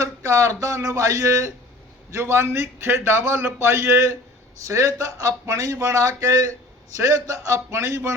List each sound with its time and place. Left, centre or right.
0.0 s a man's voice: right